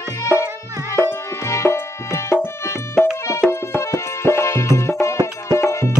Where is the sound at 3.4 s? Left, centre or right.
Left.